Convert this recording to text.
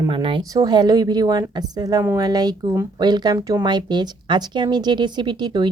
মানায়। So hello everyone, আসসালামু আলাইকুম, welcome to my page. আজকে আমি যে রেসিপিটি তৈরি